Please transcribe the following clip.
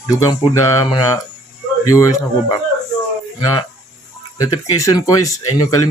Dugang po na mga viewers na ko ba nga notification ko is inyo kalim.